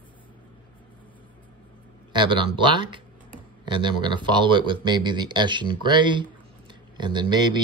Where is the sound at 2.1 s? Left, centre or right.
Centre.